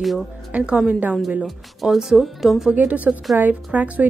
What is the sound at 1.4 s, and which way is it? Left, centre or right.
Speech, centre.